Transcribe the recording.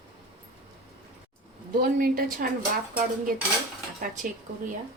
2 मिनटं छान वाफ काढून घेतली. आता चेक करूया.